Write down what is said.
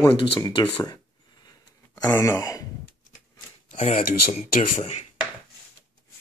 Want to do something different. I don't know. I gotta do something different.